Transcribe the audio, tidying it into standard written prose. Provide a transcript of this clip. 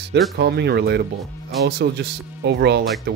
They're calming and relatable. I also just overall like the